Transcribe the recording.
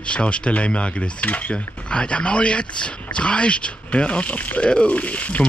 Schausteller immer aggressiv, gell? Alter Maul jetzt! Es reicht! Ja, auf, auf. Guck